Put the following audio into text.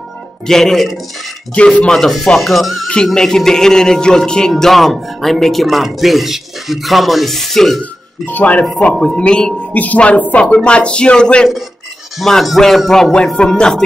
Get it? GIF, motherfucker. Keep making the internet your kingdom. I make it my bitch. You come on the sick. You try to fuck with me? You try to fuck with my children? My grandpa went from nothing.